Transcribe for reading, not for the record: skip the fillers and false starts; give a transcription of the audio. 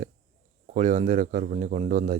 கோழி வந்து ரெக்கவர் பண்ணி கொண்டு வந்தாச்சு.